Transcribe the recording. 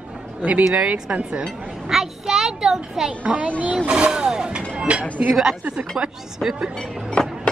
It'd be very expensive. I said don't say any word. You asked us a question.